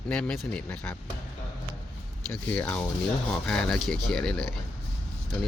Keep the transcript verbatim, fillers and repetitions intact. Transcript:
แนบไม่สนิทนะครับ ก็คือเอานิ้วห่อผ้าแล้วเขี่ยๆได้เลย ตรงนี้